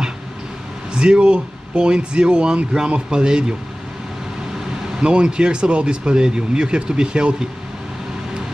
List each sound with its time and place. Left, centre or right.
0.9 s speech: right
5.0 s speech: right